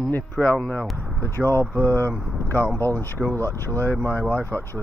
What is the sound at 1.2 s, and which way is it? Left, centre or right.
Speech, left.